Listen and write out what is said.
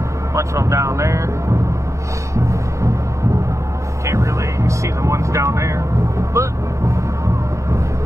Bunch of them down there. Can't really see the ones down there, but.